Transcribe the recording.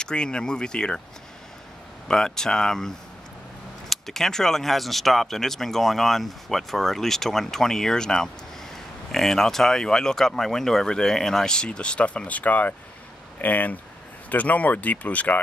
Screen in a movie theater. But the chemtrailing hasn't stopped, and it's been going on, what, for at least 20 years now. And I'll tell you, I look up my window every day and I see the stuff in the sky, and there's no more deep blue sky.